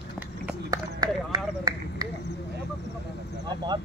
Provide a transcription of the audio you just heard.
आप बाहर।